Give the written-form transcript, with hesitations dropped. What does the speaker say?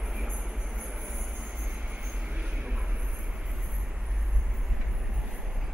(no speech)